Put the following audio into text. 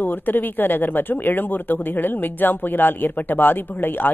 திருவிக நகர் மற்றும் எழும்பூர் தொகுதிகளில் மிக்ஜாம் புயலால் ஏற்பட்ட பாதிப்புகளை.